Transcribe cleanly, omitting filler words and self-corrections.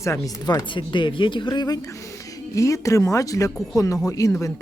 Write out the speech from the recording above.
Замість 29 гривень. І тримач для кухонного інвентарю.